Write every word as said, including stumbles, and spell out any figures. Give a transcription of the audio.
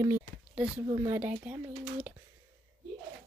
This is what my dad got made.